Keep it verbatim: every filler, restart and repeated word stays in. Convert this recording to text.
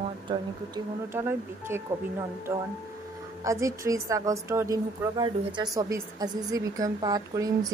দৈনিক শুনোতালৈ বিশেষ অভিনন্দন। আজি ত্ৰিছ আগষ্টৰ দিন শুক্ৰবাৰ দুহেজাৰ চৌবিছ। আজি যি বিষয় পাঠ কৰিম।